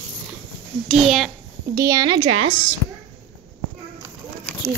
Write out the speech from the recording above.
Diana dress. She's